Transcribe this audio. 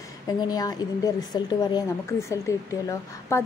എങ്ങനെയാണ് ഇതിന്റെ റിസൾട്ട് പറയാം? നമുക്ക് റിസൾട്ട് കിട്ടിയല്ലോ. അപ്പോൾ അത്.